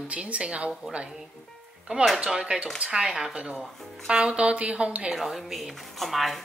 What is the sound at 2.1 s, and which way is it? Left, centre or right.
A woman's voice, centre.